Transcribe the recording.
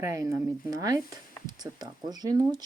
Рейна Midnight, це також жіночий.